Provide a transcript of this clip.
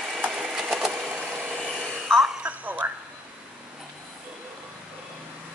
Off the floor.